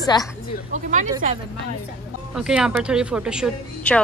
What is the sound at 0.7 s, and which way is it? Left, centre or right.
Speech, right.